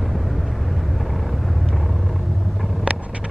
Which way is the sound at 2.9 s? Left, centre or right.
Right.